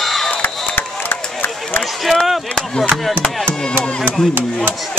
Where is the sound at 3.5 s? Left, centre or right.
Right.